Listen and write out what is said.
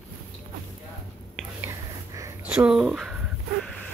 So.